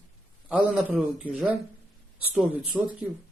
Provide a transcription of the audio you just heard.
Але, на превеликий жаль, 100%